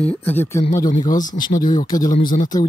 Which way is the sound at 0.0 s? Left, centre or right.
Centre.